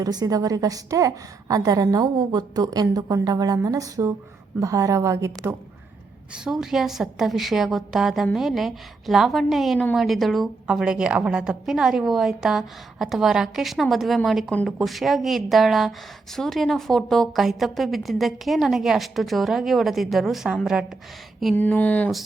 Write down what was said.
ಎದುರಿಸಿದವರಿಗಷ್ಟೇ ಅದರ ನೋವು ಗೊತ್ತು ಎಂದುಕೊಂಡವಳ ಮನಸ್ಸು ಭಾರವಾಗಿತ್ತು. ಸೂರ್ಯ ಸತ್ತ ವಿಷಯ ಗೊತ್ತಾದ ಮೇಲೆ ಲಾವಣ್ಯ ಏನು ಮಾಡಿದಳು? ಅವಳಿಗೆ ಅವಳ ತಪ್ಪಿನ ಅರಿವು ಆಯ್ತಾ? ಅಥವಾ ರಾಕೇಶ್ನ ಮದುವೆ ಮಾಡಿಕೊಂಡು ಖುಷಿಯಾಗಿ ಇದ್ದಾಳಾ? ಸೂರ್ಯನ ಫೋಟೋ ಕೈತಪ್ಪಿ ಬಿದ್ದಿದ್ದಕ್ಕೇ ನನಗೆ ಅಷ್ಟು ಜೋರಾಗಿ ಹೊಡೆದಿದ್ದರು ಸಾಮ್ರಾಟ್. ಇನ್ನೂ.